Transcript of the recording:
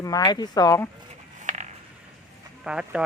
ไม้ที่สอง ป๋าจอย